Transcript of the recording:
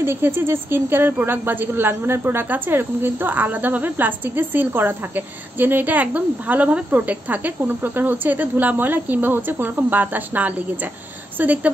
দেখেছি যে স্কিন কেয়ারের প্রোডাক্ট বা যেগুলো লানভানের প্রোডাক্ট আছে এরকম কিন্তু আলাদাভাবে প্লাস্টিক দিয়ে সিল করা থাকে, যেন এটা একদম ভালোভাবে প্রোটেক্ট থাকে, কোনো প্রকার হচ্ছে এতে ধুলা ময়লা কিংবা হচ্ছে কোনো রকম বাতাস না লেগে যায়। সো দেখতে